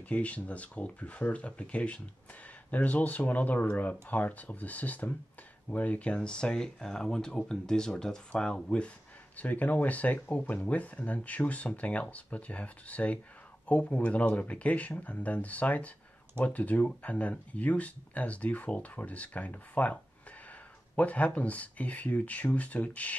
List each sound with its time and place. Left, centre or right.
0.1 s speech: left